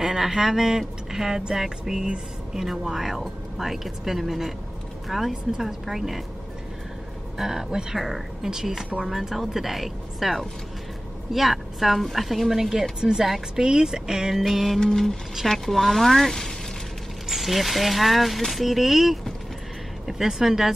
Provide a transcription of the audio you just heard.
And I haven't had Zaxby's in a while. Like, it's been a minute. Probably since I was pregnant with her. And she's 4 months old today. So, yeah. So, I think I'm going to get some Zaxby's and then check Walmart. See if they have the CD. If this one does.